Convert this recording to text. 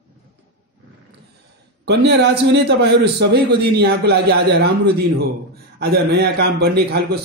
कन्या राशि हुने तपाईहरू सबैको दिन यहाँको लागि आज राम्रो दिन हो। आज नयाँ काम बन्ने खालको।